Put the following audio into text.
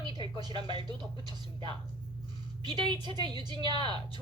될 것이란 말도 덧붙였습니다. 비대위 체제 유지냐.